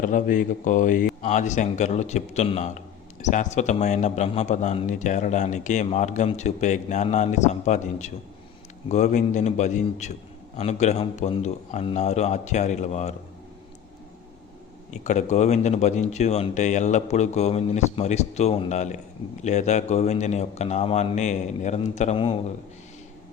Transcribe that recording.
విర్రవీగకోయి ఆదిశంకరులు చెప్తున్నారు. శాశ్వతమైన బ్రహ్మపదాన్ని చేరడానికి మార్గం చూపే జ్ఞానాన్ని సంపాదించు, గోవిందుని భజించు, అనుగ్రహం పొందు అన్నారు ఆచార్యుల వారు. ఇక్కడ గోవిందుని భజించు అంటే ఎల్లప్పుడూ గోవిందుని స్మరిస్తూ ఉండాలి, లేదా గోవిందుని యొక్క నామాన్ని నిరంతరము.